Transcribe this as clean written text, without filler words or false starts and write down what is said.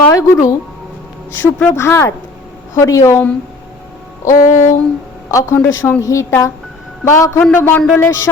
জয় গুরু, সুপ্রভাত, হরি ওম। ওম অখণ্ড সংহিতা বা অখণ্ড মণ্ডলের।